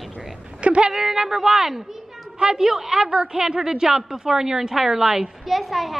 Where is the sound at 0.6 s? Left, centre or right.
Right.